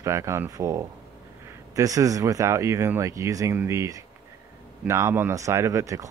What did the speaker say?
Back on full. This is without even like using the knob on the side of it to